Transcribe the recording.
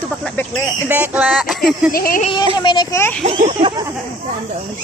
Bakla, bekle. Bekla. Nihihiyin ni Meneke.